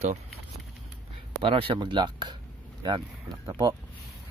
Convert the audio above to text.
Ito. Para siya mag-lock. Yan, lock na po.